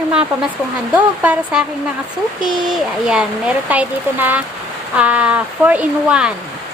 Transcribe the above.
Mga pamaskong handog para sa aking mga suki. Ayan, meron tayo dito na 4 in 1.